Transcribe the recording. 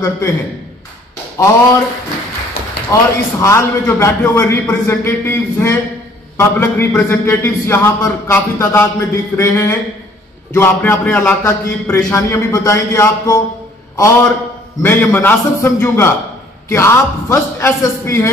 करते हैं। और इस हाल में जो बैठे हुए रिप्रेजेंटेटिव्स हैं, पब्लिक रिप्रेजेंटेटिव्स यहां पर काफी तादाद में दिख रहे हैं, जो अपने अपने इलाका की परेशानियां भी बताएंगे आपको। और मैं ये मुनासिब समझूंगा कि आप फर्स्ट एसएसपी हैं।